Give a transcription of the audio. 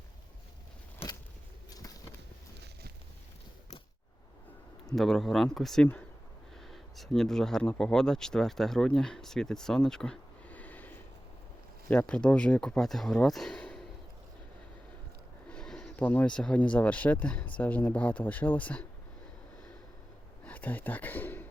Доброго ранку всім. Сьогодні дуже гарна погода, 4 грудня, світить сонечко. Я продовжую копати город. Планую сьогодні завершити, це вже небагато лишилося. Та й так.